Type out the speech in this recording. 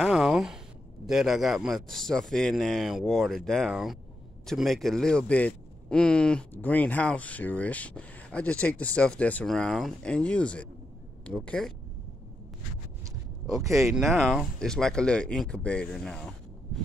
Now that I got my stuff in there and watered down to make a little bit greenhouse-ish, I just take the stuff that's around and use it. Okay? Okay, now it's like a little incubator now.